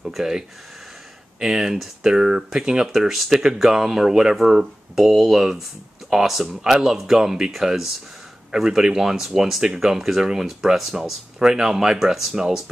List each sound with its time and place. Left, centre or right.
0.2 s speech: centre
6.6 s speech: centre